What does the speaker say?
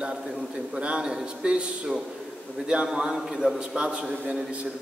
L'arte contemporanea che spesso, lo vediamo anche dallo spazio che viene riservato.